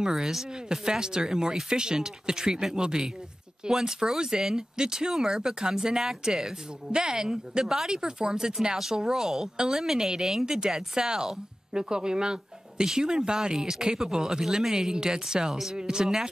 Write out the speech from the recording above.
Is, the faster and more efficient the treatment will be. Once frozen, the tumor becomes inactive. Then, the body performs its natural role, eliminating the dead cell. The human body is capable of eliminating dead cells. It's a natural